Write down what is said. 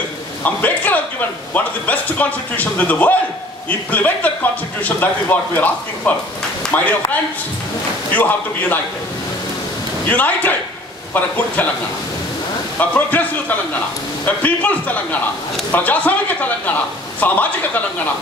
Ambedkar has given one of the best constitutions in the world. Implement that constitution, that is what we are asking for. My dear friends, you have to be united. United for a good Telangana, a progressive Telangana, a people's Telangana, ప్రజాస్వామిక తెలంగాణ, సామాజిక తెలంగాణ.